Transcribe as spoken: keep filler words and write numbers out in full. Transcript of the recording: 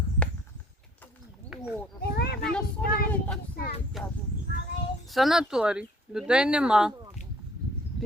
Біля солі вони і так все тягнуть. Санаторій. Людей нема.